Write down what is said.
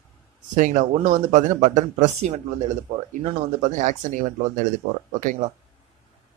சரிங்களா? ஒன்று வந்து பார்த்தீங்கன்னா பட்டன் ப்ரெஸ் ஈவெண்ட்டில் வந்து எழுத போகிறேன். இன்னொன்று வந்து பார்த்தீங்கன்னா ஆக்ஷன் ஈவெண்ட்டில் வந்து எழுத போகிறேன். ஓகேங்களா?